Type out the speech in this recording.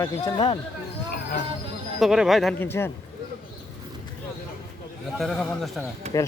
কিনছেন ধান? কত করে ভাই ধান কিনছেন? 1350 টাকা।